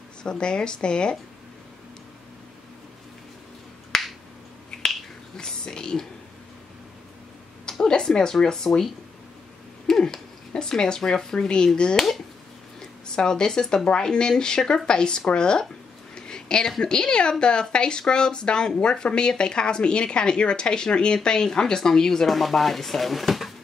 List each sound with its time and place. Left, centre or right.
0.2 s a woman's voice: left
3.9 s finger snapping: centre
5.4 s a woman's voice: centre
7.9 s speech: centre
9.8 s a sound: centre
10.5 s a woman's voice: centre
13.0 s a woman's voice: centre
16.2 s a sound: centre
16.8 s a woman's voice: left
22.3 s speech: centre